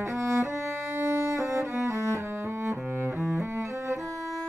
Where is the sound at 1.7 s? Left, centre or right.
Right.